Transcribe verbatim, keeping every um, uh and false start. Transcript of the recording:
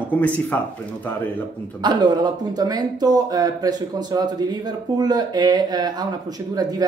Come si fa a prenotare l'appuntamento? Allora, l'appuntamento eh, presso il consolato di Liverpool è, eh, ha una procedura diversa.